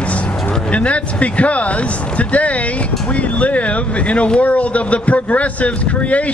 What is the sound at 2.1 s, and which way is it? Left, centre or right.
Vehicle, left.